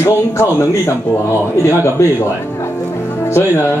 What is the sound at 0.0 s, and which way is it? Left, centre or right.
Speech, left.